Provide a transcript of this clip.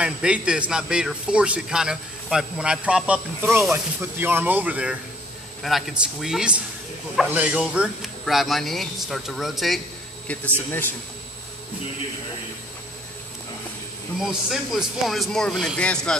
And bait this, not bait or force it kind of. But when I prop up and throw, I can put the arm over there. Then I can squeeze, put my leg over, grab my knee, start to rotate, get the submission. The most simplest form is more of an advanced class.